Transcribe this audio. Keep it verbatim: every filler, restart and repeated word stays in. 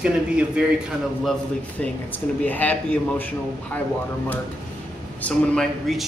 Gonna be a very kind of lovely thing. It's gonna be a happy, emotional high water mark. Someone might reach